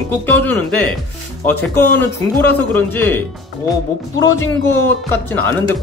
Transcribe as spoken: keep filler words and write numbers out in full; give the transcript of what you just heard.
꾹 껴주는데 어, 제 거는 중고라서 그런지 어, 뭐 부러진 것 같진 않은데.